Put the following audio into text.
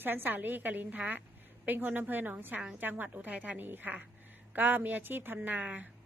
ฉันสาลีกลินทะ เป็นคนอำเภอหนองฉางจังหวัดอุทัยธานีค่ะ ก็มีอาชีพทำนา